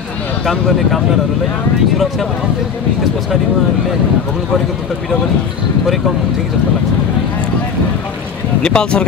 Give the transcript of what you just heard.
काम गर्ने कामदारहरूलाई सुरक्षा पनि हुन्थ्यो, त्यस पछाडि उहाँहरूले भोग्नु परेको दुःख पीडा पनि थोरै कम हुन्थ्यो कि जस्तो लाग्छ। नेपाल सरकार।